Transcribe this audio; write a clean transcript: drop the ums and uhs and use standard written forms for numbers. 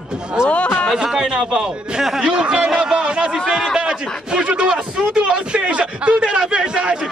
Porra! Mas o carnaval? E o carnaval, na sinceridade, fujo do assunto, ou seja, tudo era verdade.